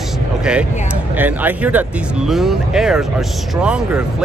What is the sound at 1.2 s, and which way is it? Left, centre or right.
Speech, centre.